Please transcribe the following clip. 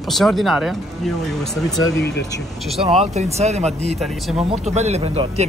Possiamo ordinare? Io voglio questa pizza da dividerci. Ci sono altre in serie ma di Italy. Sembrano molto belle, le prenderò. Tieni.